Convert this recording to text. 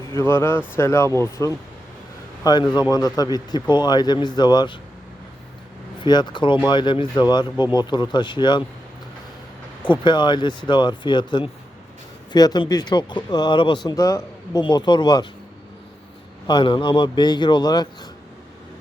Motorculara selam olsun. Aynı zamanda tabii Tipo ailemiz de var. Fiat Croma ailemiz de var. Bu motoru taşıyan. Coupe ailesi de var Fiat'ın. Fiat'ın birçok arabasında bu motor var. Aynen, ama beygir olarak.